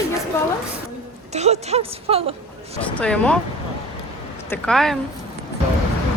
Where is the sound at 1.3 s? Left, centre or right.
Right.